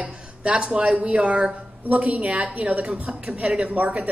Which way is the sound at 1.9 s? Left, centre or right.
Right.